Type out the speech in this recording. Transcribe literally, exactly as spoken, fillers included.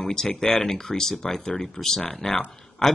We take that and increase it by thirty percent. Now, I've